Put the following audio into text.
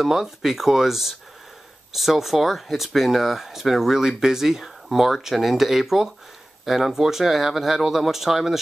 The month because so far it's been a really busy March and into April, and unfortunately I haven't had all that much time in the